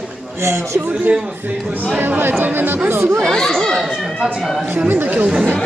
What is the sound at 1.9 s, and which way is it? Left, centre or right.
Speech, right.